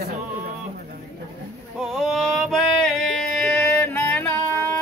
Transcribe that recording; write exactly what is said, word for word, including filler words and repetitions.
ओ।